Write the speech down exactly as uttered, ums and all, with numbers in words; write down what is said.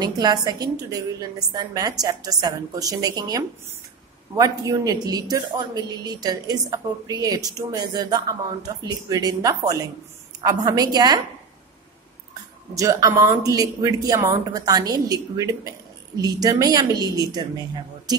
Class second. Today we will understand math chapter seven. Question देखेंगे हम। What unit, liter or milliliter, is appropriate to measure the amount of liquid in the following? अब हमें क्या है, जो amount liquid की amount बतानी है, लिक्विड में लीटर में या मिलीलीटर में है वो, ठीक।